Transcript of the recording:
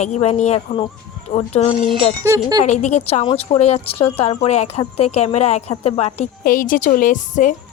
Maggi বানিয়ে এখনও ওর জন্য নিয়ে যাচ্ছি। আর এদিকে চামচ পড়ে যাচ্ছিলো, তারপরে এক হাতে ক্যামেরা এক হাতে বাটি, এই যে চলে এসছে।